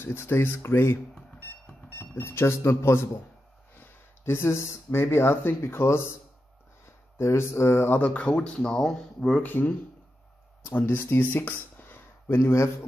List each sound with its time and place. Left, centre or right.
0.0 s speech: left
4.2 s speech: left
7.2 s speech: left
8.0 s speech: left
9.4 s speech: left